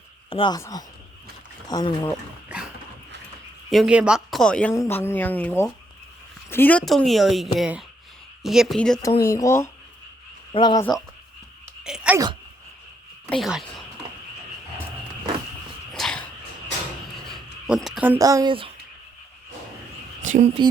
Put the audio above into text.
따라서 하는 걸로. 여기에 마커 양방향이고 비료통이요. 이게 비료통이고 올라가서 아이고 아이고 아이고. 뭐 간단하게 지금.